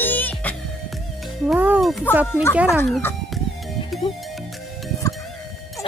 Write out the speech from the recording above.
Wow, फुपा पनि क्या राम्रो।